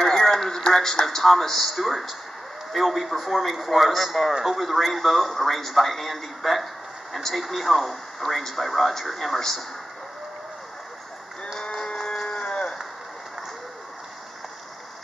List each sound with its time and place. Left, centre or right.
0.0 s radio: centre
1.0 s a man's voice: centre
4.3 s a man's voice: centre
4.6 s a man's voice: centre
11.6 s music: left
12.2 s a sound: left